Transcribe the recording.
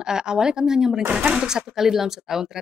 Awalnya kami hanya merencanakan untuk satu kali dalam setahun. Ternyata